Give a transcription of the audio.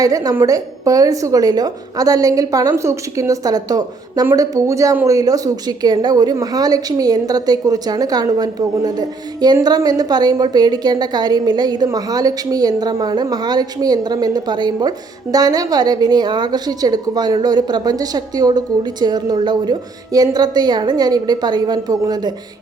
അതായത് നമ്മുടെ പേഴ്സുകളിലോ അതല്ലെങ്കിൽ പണം സൂക്ഷിക്കുന്ന സ്ഥലത്തോ നമ്മുടെ പൂജാമുറിയിലോ സൂക്ഷിക്കേണ്ട ഒരു മഹാലക്ഷ്മി യന്ത്രത്തെക്കുറിച്ചാണ് കാണുവാൻ പോകുന്നത്. യന്ത്രം എന്ന് പറയുമ്പോൾ പേടിക്കേണ്ട കാര്യമില്ല, ഇത് മഹാലക്ഷ്മി യന്ത്രമാണ്. മഹാലക്ഷ്മി യന്ത്രം എന്ന് പറയുമ്പോൾ ധനവരവിനെ ആകർഷിച്ചെടുക്കുവാനുള്ള ഒരു പ്രപഞ്ചശക്തിയോട് കൂടി ചേർന്നുള്ള ഒരു യന്ത്രത്തെയാണ് ഞാൻ ഇവിടെ പറയുവാൻ പോകുന്നത്.